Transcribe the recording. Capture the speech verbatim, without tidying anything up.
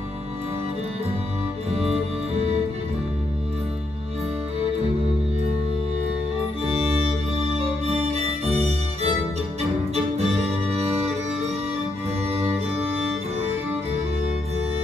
(no speech)